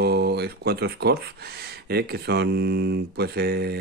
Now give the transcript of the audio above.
Cuatro scores, que son pues.